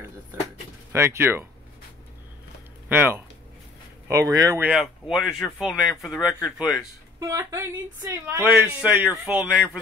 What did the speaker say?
The third. Thank you. Now, over here we have, what is your full name for the record, please? Why do I need to say my name? Please say your full name for